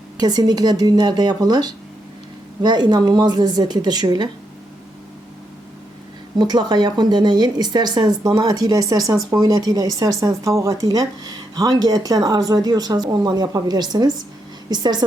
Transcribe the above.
Kesinlikle düğünlerde yapılır ve inanılmaz lezzetlidir şöyle. Mutlaka yapın, deneyin. İsterseniz dana etiyle, isterseniz koyun etiyle, isterseniz tavuk etiyle, hangi etle arzu ediyorsanız ondan yapabilirsiniz. İsterseniz